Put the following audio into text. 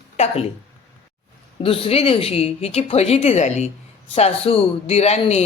टाकली. दुसरी दिवशी हिची फजिती झाली. सासू दिरांनी.